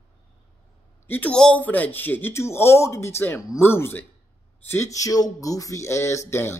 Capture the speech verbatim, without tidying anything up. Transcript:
You too old for that shit. You too old to be saying music. Sit your goofy ass down.